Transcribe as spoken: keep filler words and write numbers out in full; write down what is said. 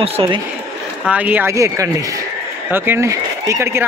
వస్తుంది, ఆగి ఆగి ఎక్కండి. ఓకే అండి, ఇక్కడికి.